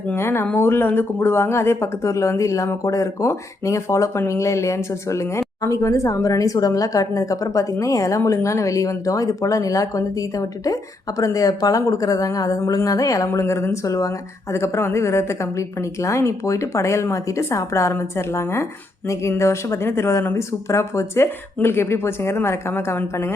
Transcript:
நம்ம ஊரில் வந்து கும்பிடுவாங்க, அதே பக்கத்து ஊரில் வந்து இல்லாமல் கூட இருக்கும். நீங்கள் ஃபாலோ பண்ணுவீங்களா இல்லையான்னு சொல்லி சொல்லுங்கள். சாமிக்கு வந்து சாம்பிராணி சூடமெல்லாம் காட்டினதுக்கப்புறம் பார்த்தீங்கன்னா இலை முழுங்கலான்னு வெளியே வந்துட்டோம். இது போல் நிலாவுக்கு வந்து தீர்த்தம் விட்டுட்டு அப்புறம் இந்த பழம் கொடுக்குறதாங்க, அதை முழுங்கினா தான் இலை முழுங்குறதுன்னு சொல்லுவாங்க. அதுக்கப்புறம் வந்து விரதத்தை கம்ப்ளீட் பண்ணிக்கலாம். இனி போயிட்டு படையல் மாற்றிட்டு சாப்பிட ஆரம்பிச்சிடலாங்க. இன்றைக்கி இந்த வருஷம் பார்த்தீங்கன்னா திருவாதிரை நோம்பி சூப்பராக போச்சு. உங்களுக்கு எப்படி போச்சுங்கிறது மறக்காமல் கமெண்ட் பண்ணுங்கள்.